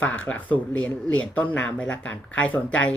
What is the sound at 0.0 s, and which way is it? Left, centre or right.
A woman's voice, centre.